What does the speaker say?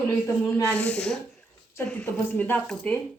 इथं म्हणून मी आली होती ग. चल तिथं बस, मी दाखवते.